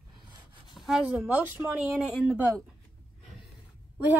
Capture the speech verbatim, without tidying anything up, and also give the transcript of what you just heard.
Has the most money in it in the boat. We have.